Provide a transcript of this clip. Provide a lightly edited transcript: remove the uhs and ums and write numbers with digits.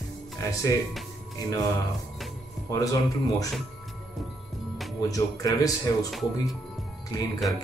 ऐसे in horizontal motion वो जो क्रेविस है उसको भी क्लीन करके।